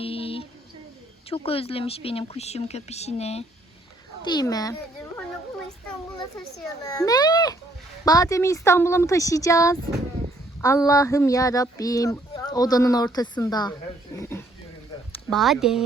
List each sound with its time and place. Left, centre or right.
0.0 s a sound: centre
1.3 s speech: centre
6.8 s speech: centre
10.8 s speech: centre